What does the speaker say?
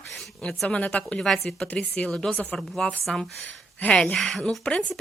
Це в мене так олівець від Патрісії Ледо зафарбував сам гель. Ну, в принципі,